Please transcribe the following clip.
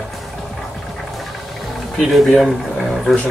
PWM version.